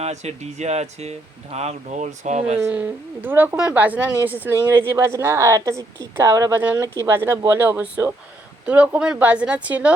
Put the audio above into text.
আছে, ডিজে আছে, ঢাক ঢোল সব আছে। দু রকমের বাজনা নিয়ে এসেছিলো, ইংরেজি বাজনা আর একটা হচ্ছে কী কাওড়া বাজনা না কী বাজনা বলে অবশ্য। দু রকমের বাজনা ছিল।